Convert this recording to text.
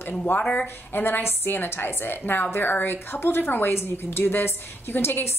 And water, and then I sanitize it. Now there are a couple different ways that you can do this. You can take a